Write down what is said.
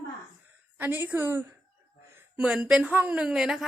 อันนี้คือเหมือนเป็นห้องหนึ่งเลยนะคะ